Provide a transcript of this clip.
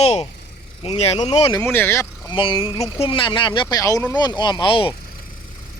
มึงเนี่ยโน่นๆเนี่ยหมู่เนี่ยก็อย่ามองลุมคุ้มน้ำอย่าไปเอาโน่นๆอ้อมเอา